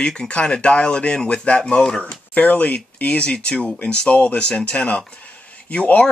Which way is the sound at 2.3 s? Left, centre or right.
Left.